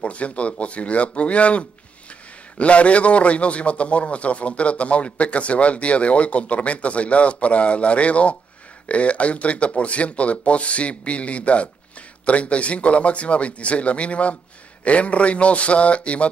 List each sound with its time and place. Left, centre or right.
0.0 s a man's voice: left